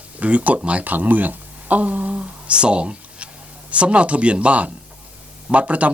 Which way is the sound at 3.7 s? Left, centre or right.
Right.